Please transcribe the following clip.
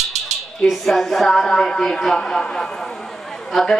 इस संसार में देखा। अगर।